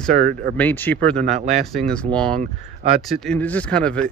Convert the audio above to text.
Are made cheaper, they're not lasting as long. And it's just kind of